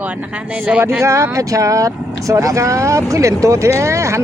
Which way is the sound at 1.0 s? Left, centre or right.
Right.